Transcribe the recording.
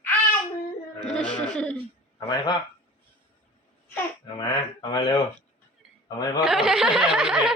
เอามาให้พ่อ เอามา เอามาเร็ว เอามาให้พ่อ